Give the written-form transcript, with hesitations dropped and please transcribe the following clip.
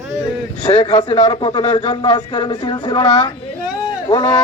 শেখ হাসিনার পতনের জন্য আজকের মিছিল ছিল না। কোন।